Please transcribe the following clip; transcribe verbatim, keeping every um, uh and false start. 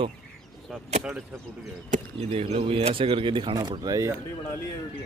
साढ़े छः फुट के। ये देख लो भाई, ऐसे करके दिखाना पड़ रहा है ये। बना ली है वीडियो।